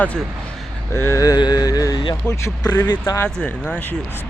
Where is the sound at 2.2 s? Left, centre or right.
Centre.